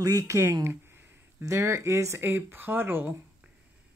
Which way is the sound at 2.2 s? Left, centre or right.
Right.